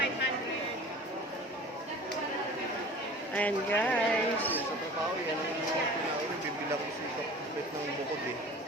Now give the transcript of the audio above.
Ayan guys. Sa trabaho, yan ang mga pinauwi. Bibila ko si Doc ng bukod eh.